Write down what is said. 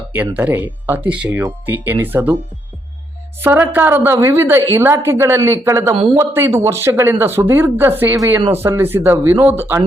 ಎಂದರೆ ಅತಿಶಯೋಕ್ತಿ ಎನಿಸದು. ಸರಕಾರದ ವಿವಿಧ ಇಲಾಖೆಗಳಲ್ಲಿ ಕಳೆದ 35 ವರ್ಷಗಳಿಂದ ಸುದೀರ್ಘ ಸೇವೆಯನ್ನು ಸಲ್ಲಿಸಿದ ವಿನೋದ್.